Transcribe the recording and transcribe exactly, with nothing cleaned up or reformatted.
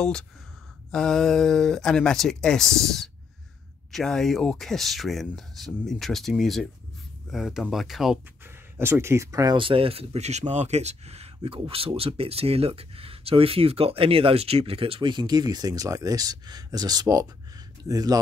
Uh, Animatic S J Orchestrion. Some interesting music uh, done by Carl, uh, sorry, Keith Prowse there for the British market. We've got all sorts of bits here, look. So if you've got any of those duplicates, we can give you things like this as a swap. The